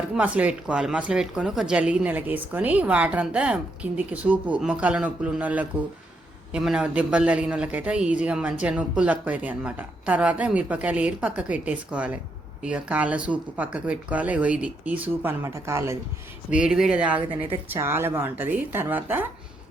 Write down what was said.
వరకు మసలు పెట్టుకోవాలి. మసలు పెట్టుకొని ఒక జల్లి గిన్నెలకి వేసుకొని వాటర్ అంతా కిందికి సూపు, మొక్కల నొప్పులు ఉన్న వాళ్ళకు, ఏమైనా దెబ్బలు తగిలిన వాళ్ళకైతే ఈజీగా మంచిగా నొప్పులు తక్కువ అవుతాయి అనమాట. తర్వాత మిరపకాయలు ఏరి పక్కకు పెట్టేసుకోవాలి. ఇక కాళ్ళ సూపు పక్కకు పెట్టుకోవాలి. ఇగో ఇది ఈ సూప్ అనమాట కాళ్ళది. వేడి వేడి తాగితేనైతే చాలా బాగుంటుంది. తర్వాత.